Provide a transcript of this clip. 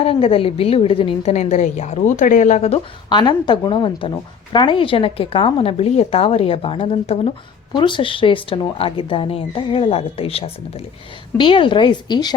ರಣರಂಗದಲ್ಲಿ ಬಿಲ್ಲು ಹಿಡಿದು ನಿಂತನೆಂದರೆ ಯಾರೂ ತಡೆಯಲಾಗದು. ಅನಂತ ಗುಣವಂತನು, ಪ್ರಣಯಿ ಜನಕ್ಕೆ ಕಾಮನ ಬಿಳಿಯ ತಾವರೆಯ ಬಾಣದಂತವನು, ಪುರುಷ ಶ್ರೇಷ್ಠನೂ ಆಗಿದ್ದಾನೆ ಅಂತ ಹೇಳಲಾಗುತ್ತೆ ಈ ಶಾಸನದಲ್ಲಿ. BL rice ಈ.